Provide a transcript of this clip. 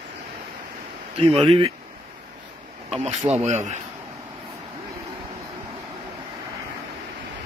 Има риби, ама слабо јаде.